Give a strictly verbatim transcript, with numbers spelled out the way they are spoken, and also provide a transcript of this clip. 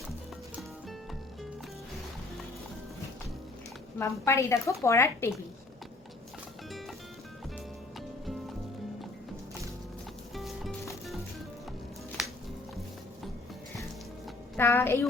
মাম্পার এই দেখো পড়ার টেবিল। তা এই।